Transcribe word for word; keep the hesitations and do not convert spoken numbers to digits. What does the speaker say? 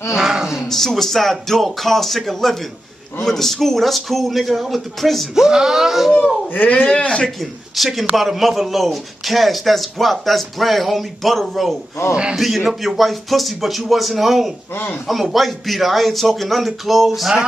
Mm. Suicide door, car sick of living. You went to school, that's cool, nigga. I went to prison. Yeah. Chicken, chicken by the mother load. Cash, that's guap, that's bread, homie, butter roll. Oh, beating up your wife pussy, but you wasn't home. Mm. I'm a wife beater, I ain't talking underclothes.